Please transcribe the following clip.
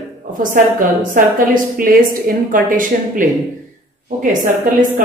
Of a circle, circle is placed in Cartesian plane. Okay, circle is